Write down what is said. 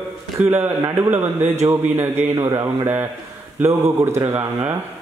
கீழே நடுவில் வந்து ஜோபின்னு அகெயின் ஒரு அவங்களோட லோகோ கொடுத்துருக்காங்க.